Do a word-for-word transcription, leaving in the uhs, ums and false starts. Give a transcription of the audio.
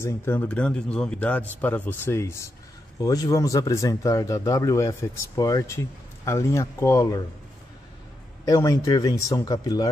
Apresentando grandes novidades para vocês. Hoje vamos apresentar da W F Export a linha Color. É uma intervenção capilar.